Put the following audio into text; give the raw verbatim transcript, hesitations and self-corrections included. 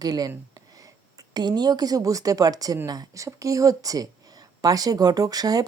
গেলেন। তিনিও কিছু বুঝতে পারছেন না, এসব কী হচ্ছে। পাশে ঘটক সাহেব।